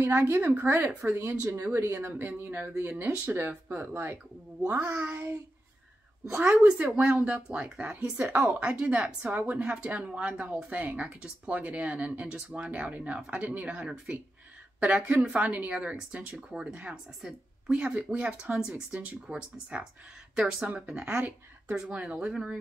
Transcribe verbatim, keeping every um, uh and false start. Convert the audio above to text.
Mean, I give him credit for the ingenuity and the, and you know, the initiative, but like, why? Why was it wound up like that? He said, oh, I did that so I wouldn't have to unwind the whole thing. I could just plug it in and, and just wind out enough. I didn't need a hundred feet, but I couldn't find any other extension cord in the house. I said, we have, we have tons of extension cords in this house. There are some up in the attic. There's one in the living room.